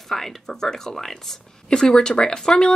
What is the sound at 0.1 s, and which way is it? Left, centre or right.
Speech, centre.